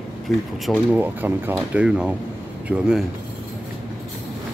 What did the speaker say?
People telling me what I can and can't do now. Do you know what I mean?